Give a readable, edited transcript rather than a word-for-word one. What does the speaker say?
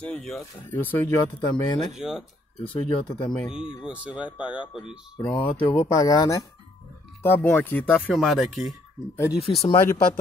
É um idiota. Eu sou idiota também, né? É idiota. Eu sou idiota também. E você vai pagar por isso. Pronto, eu vou pagar, né? Tá bom aqui, tá filmado aqui. É difícil mais de.